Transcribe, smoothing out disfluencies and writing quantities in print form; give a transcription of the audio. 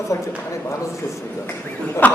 할 게 많아서 좋습니다.